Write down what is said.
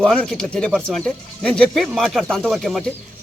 ఓనర్కి ఇట్లా తెలియపరచమంటే నేను చెప్పి మాట్లాడతా అంతవరకు ఏమంటే.